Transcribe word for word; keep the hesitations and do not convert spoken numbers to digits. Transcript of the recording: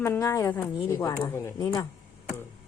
มันง่ายเราทำอย่างนี้ดีกว่านะนี่เนาะ อืม